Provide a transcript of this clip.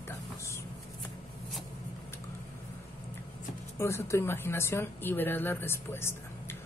Usa tu imaginación y verás la respuesta.